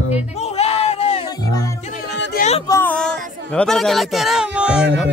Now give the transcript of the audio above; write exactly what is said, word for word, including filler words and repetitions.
¡Mujeres! ¡Tienen que tiempo! ¿Para qué las queremos?